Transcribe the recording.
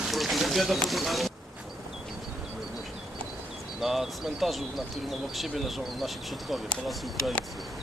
Na cmentarzu, na którym obok siebie leżą nasi przodkowie, Polacy i Ukraińcy.